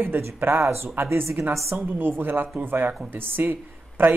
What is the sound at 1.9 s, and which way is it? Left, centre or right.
Speech, right.